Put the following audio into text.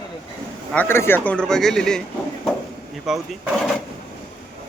1151 रुपये गेलेली ही पावती.